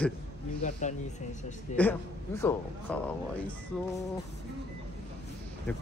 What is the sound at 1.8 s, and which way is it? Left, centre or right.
A man's voice, centre.